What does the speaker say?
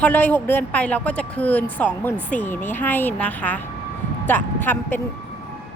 พอเลย 6 เดือนไปเราก็จะคืน 24,000นี้ให้นะคะ จะทำเป็น